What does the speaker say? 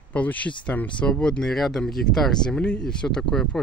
Получить там свободный рядом гектар земли и все такое прочее.